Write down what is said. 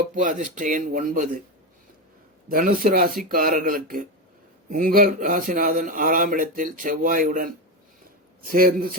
அதிர்ஷ்ட எண் 9. தனுசு ராசிக்காரர்களுக்கு உங்கள் ராசிநாதன் 6ஆம் இடத்தில் செவ்வாயுடன் சேர்ந்து.